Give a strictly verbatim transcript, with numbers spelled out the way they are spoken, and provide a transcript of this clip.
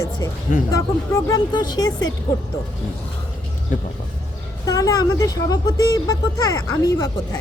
তখন প্রোগ্রাম তো সে সেট করতো। তাহলে আমাদের সভাপতি বা কোথায়, আমি বা কোথায়?